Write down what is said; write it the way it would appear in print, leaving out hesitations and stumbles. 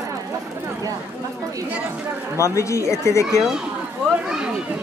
मामी जी, इत्थे देखियो।